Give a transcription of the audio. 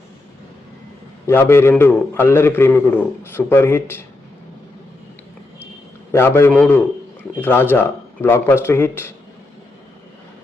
52 Allari Premikudu super hit. 53 Raja blockbuster hit.